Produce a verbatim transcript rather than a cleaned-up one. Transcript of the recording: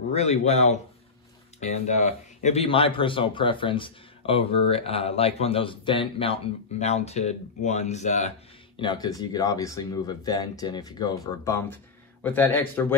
really well. And uh, it'd be my personal preference over uh, like one of those vent mountain mounted ones, uh, you know, because you could obviously move a vent, and if you go over a bump with that extra weight,